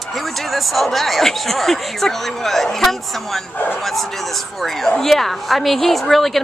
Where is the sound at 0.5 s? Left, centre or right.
Centre.